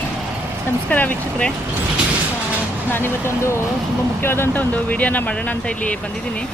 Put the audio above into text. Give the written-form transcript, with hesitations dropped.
ನಮಸ್ಕಾರ ವೀಕ್ಷಕರೇ, ನಾನಿವತ್ತೊಂದು ತುಂಬ ಮುಖ್ಯವಾದಂಥ ಒಂದು ವಿಡಿಯೋನ ಮಾಡೋಣ ಅಂತ ಇಲ್ಲಿ ಬಂದಿದ್ದೀನಿ.